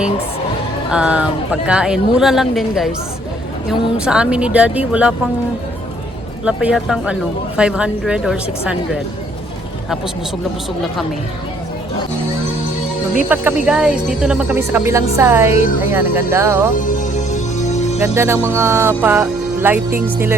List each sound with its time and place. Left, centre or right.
0.9 s speech: centre
3.9 s speech: centre
6.4 s speech: centre
13.2 s speech: centre
16.3 s music: centre
16.7 s music: left
18.1 s music: centre
18.9 s speech: centre